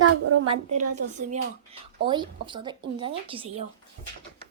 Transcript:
생각으로 만들어졌으며 어이없어도 인정해주세요.